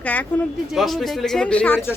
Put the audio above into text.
এখন অবধি যেগুলো 10 পিস নিলে কিন্তু দেখছেন ডেলিভারি চার্জ।